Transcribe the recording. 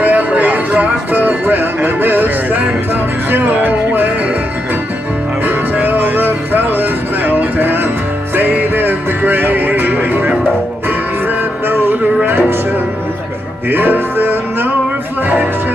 Every drop of reminisce that comes your way, until the colors melt and fade into gray. Is there no direction? Is there no reflection?